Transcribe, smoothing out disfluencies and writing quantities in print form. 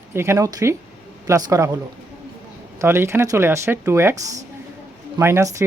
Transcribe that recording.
এখানেও three plus করা হলো। তাহলে এখানে চলে আসে two x minus three.